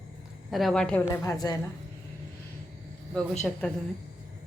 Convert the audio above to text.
रवा ठेवला आहे भाजायला, बघू शकता तुम्ही.